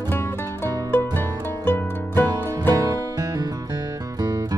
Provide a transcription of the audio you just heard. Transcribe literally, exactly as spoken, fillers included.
(no speech)